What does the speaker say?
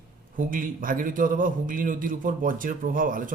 হুগলি, ভাগীরথী অথবা হুগলি নদীর উপর বজ্রের প্রভাব আলোচনা।